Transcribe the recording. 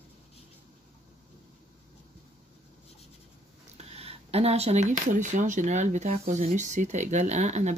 أنا عشان أجيب solution générale بتاع cosinus thêta égale 1 أنا.